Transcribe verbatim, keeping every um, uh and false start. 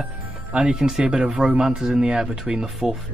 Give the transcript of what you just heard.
And you can see a bit of romance is in the air between the fourth.